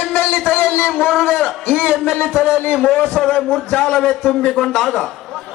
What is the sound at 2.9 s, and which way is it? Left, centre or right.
Speech, left.